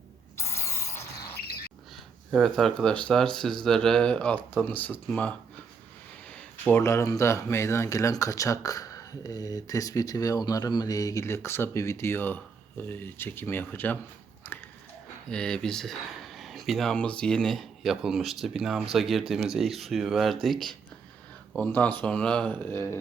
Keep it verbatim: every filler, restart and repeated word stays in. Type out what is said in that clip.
Evet arkadaşlar, sizlere alttan ısıtma borularında meydana gelen kaçak e, tespiti ve onarım ile ilgili kısa bir video e, çekimi yapacağım. E, biz binamız yeni yapılmıştı. Binamıza girdiğimizde ilk suyu verdik. Ondan sonra e,